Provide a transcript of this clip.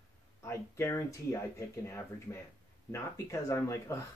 I guarantee I pick an average man. Not because I'm like, ugh,